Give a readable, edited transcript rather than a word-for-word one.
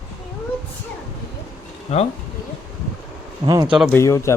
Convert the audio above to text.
હા, ચલો ભાઈઓ, ચા.